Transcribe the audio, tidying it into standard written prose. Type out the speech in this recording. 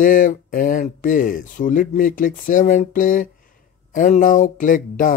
Save and pay. So let me click save and play and now click done.